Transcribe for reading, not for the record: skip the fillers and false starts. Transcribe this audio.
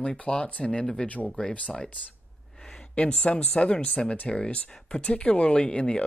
Plots and individual grave sites. In some southern cemeteries, particularly in the